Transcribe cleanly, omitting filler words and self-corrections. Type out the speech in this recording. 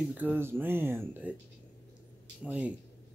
Because, man, like,